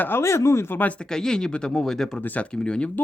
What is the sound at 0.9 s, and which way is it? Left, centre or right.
Speech, centre.